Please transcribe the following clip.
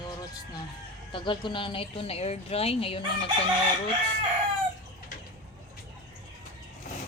Roots na. Tagal ko na ito na air dry. Ngayon lang nagka new roots.